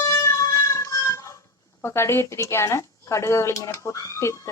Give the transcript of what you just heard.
അപ്പോൾ കടുക് ഇട്ടിരിക്കുകയാണ്. കടുകുകൾ ഇങ്ങനെ പൊട്ടി.